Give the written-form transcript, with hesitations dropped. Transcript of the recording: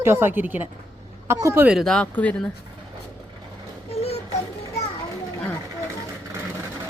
ഓഫാക്കിയിരിക്കണേ. അക്കുപ്പ വരും, ഇതാ അക്കു വരുന്നു. ആ.